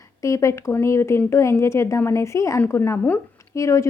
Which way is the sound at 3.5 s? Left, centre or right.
Left.